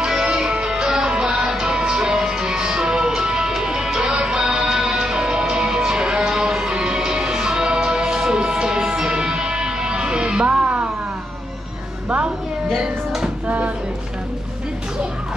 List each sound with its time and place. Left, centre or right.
0.2 s music: right
12.7 s music: centre